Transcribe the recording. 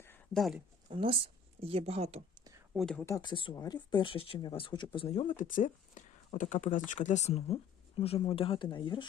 Далі у нас є багато одягу та аксесуарів. Перше, з чим я вас хочу познайомити, це отака пов'язочка для сну. Можемо одягати на іграшку.